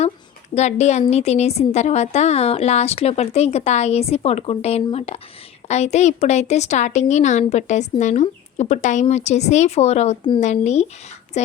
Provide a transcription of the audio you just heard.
గడ్డి అన్నీ తినేసిన తర్వాత లాస్ట్లో పడితే ఇంకా తాగేసి పడుకుంటాయి అన్నమాట. అయితే ఇప్పుడైతే స్టార్టింగే నానబెట్టేస్తున్నాను. ఇప్పుడు టైం వచ్చేసి 4 అవుతుందండి. సో.